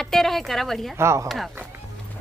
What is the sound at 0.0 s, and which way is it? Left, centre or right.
Speech, centre.